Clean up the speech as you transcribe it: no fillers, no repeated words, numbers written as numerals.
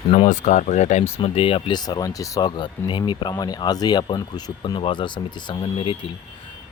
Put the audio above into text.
नमस्कार, प्रजा टाइम्समध्ये आपले सर्वांचे स्वागत. नेहमीप्रमाणे आजही आपण कृषी उत्पन्न बाजार समिती संगमनेर येथील.